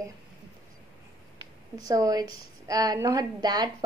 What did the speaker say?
So it's not that